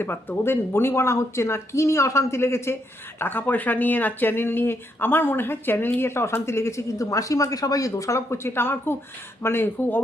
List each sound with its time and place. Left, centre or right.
0.0 s speech: left